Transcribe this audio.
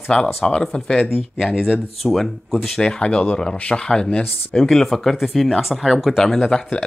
ارتفاع الأسعار، فالفئه دي يعني زادت سوءا. كنتش لاقي حاجة أقدر ارشحها للناس. يمكن اللي فكرت فيه ان أحسن حاجة ممكن تعملها تحت ال